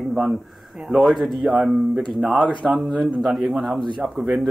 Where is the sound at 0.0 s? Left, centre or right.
Centre.